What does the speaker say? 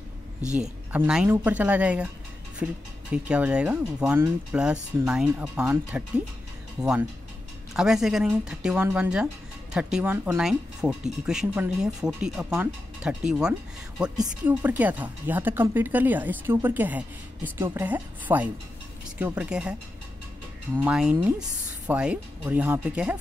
ये। अब 9 ऊपर चला जाएगा, फिर क्या हो जाएगा 1 + 9 अपान 31। अब ऐसे करेंगे 31 1 जा 31 और 9 40, इक्वेशन बन रही है 40 अपान 31। और इसके ऊपर क्या था, यहाँ तक कंप्लीट कर लिया, इसके ऊपर क्या है, इसके ऊपर है 5, इसके ऊपर क्या है -5 और यहाँ पे क्या है।